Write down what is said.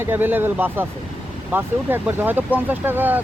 Available বাস আছে, বাসে উঠে একবার হয়তো 50 টাকা।